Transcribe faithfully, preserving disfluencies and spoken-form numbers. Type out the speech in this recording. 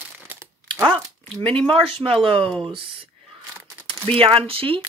Ah, mini marshmallows. Bianchi.